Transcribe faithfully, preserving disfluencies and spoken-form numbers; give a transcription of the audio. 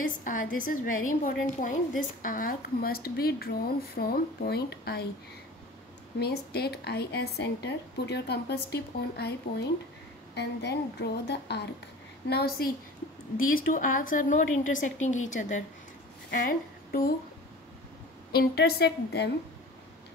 This, uh, this is very important point. This arc must be drawn from point I. Means take I as center, put your compass tip on I point and then draw the arc. Now see, these two arcs are not intersecting each other, and to intersect them,